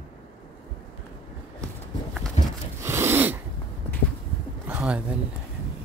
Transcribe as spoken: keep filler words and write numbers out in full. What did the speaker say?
هذا.